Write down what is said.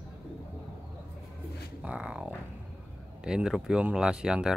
Wow, Dendrobium lasianthera.